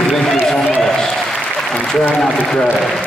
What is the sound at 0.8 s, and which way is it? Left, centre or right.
Applause, centre.